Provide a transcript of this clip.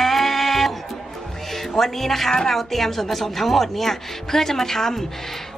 วันนี้นะคะเราเตรียมส่วนผสมทั้งหมดเนี่ยเพื่อจะมาทำ